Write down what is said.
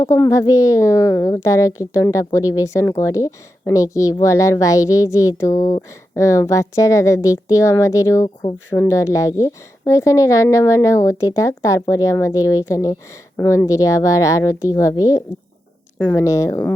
রকমভাবে তারা কীর্তনটা পরিবেশন করে, মানে কি বলার বাইরে। যেহেতু বাচ্চারা দেখতেও আমাদেরও খুব সুন্দর লাগে। ওইখানে রান্নাবান্না হতে থাক, তারপরে আমাদের ওইখানে মন্দিরে আবার আরতি হবে, মানে।